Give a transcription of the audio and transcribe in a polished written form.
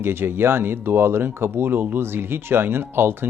Gece yani duaların kabul olduğu Zilhicce ayının 6.